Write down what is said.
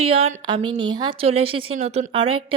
আমি নেহা, চলে এসেছি নতুন আরও একটা।